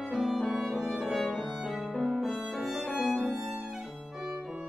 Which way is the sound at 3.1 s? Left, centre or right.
Centre.